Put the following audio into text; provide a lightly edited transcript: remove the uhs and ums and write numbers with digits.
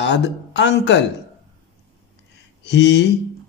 Uncle. He.